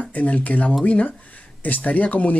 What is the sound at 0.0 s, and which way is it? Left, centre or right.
Speech, left.